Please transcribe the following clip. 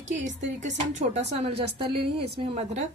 देखिए इस तरीके से हम छोटा सा अमलदस्ता ले लिए, इसमें हम अदरक।